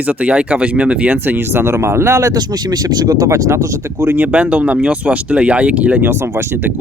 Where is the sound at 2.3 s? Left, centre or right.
Right.